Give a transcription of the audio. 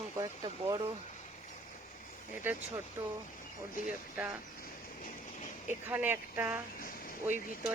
কয়েকটা বড়, এটা ছোট, ওদিকে একটা, এখানে একটা, ওই ভিতরে।